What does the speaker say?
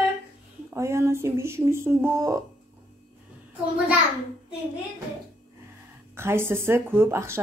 Аяна, сен би жемейсің ба? Қайсысы көп ақша?